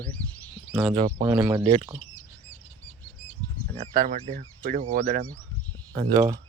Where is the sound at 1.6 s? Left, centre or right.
Centre.